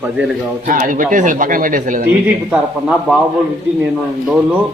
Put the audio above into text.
10 ఏళ్ళు కావచ్చు. అది పెట్టేసి పక్కన పెట్టేసి. టీడీపీ తరఫున బాబు రెడ్డి నేను డోలు.